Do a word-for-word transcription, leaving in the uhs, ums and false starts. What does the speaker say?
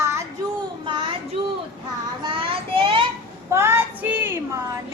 બાજુ માજુ થાવા દે, પછી મને.